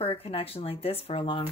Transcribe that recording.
For a connection like this for a long